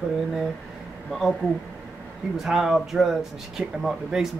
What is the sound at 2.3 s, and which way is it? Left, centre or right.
Speech, centre.